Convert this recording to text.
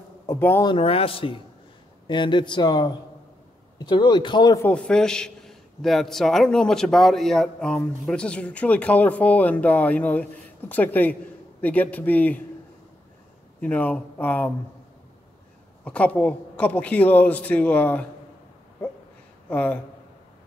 A Ballin Wrasse, and it's a really colorful fish that I don't know much about it yet, but it's really colorful, and you know, it looks like they get to be, you know, a couple kilos to.